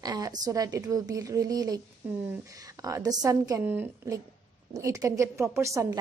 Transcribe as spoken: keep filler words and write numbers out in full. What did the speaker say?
uh, so that it will be really like mm, uh, the sun can like it can get proper sunlight.